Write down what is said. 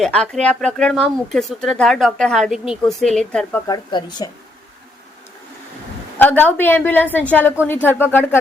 આખરે આ પ્રકરણમાં મુખ્ય સૂત્રધાર ડોક્ટર હાર્દિકની ઇકોસેલે ધરપકડ કરી છે. અગાઉ બે એમ્બ્યુલન્સ સંચાલકોની ધરપકડ.